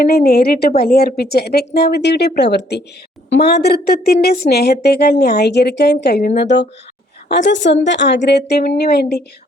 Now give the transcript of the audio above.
നേരിട്ട് ബലിയർപ്പിച്ച രത്നാവതിയുടെ പ്രവൃത്തി മാതൃത്വത്തിന്റെ സ്നേഹത്തേക്കാൾ ന്യായീകരിക്കാൻ കഴിയുന്നതോ അതോ സ്വന്തം ആഗ്രഹത്തിന് വേണ്ടി?